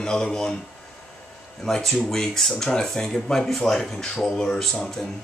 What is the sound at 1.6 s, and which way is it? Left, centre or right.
Speech, centre.